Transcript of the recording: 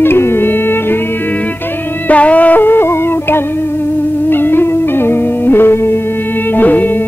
Châu Trần.